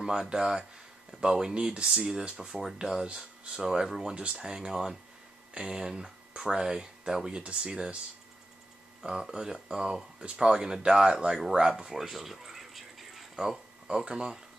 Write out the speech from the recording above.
Might die, but we need to see this before it does. So everyone just hang on and pray that we get to see this. Oh, it's probably going to die like right before it shows up. Oh, come on.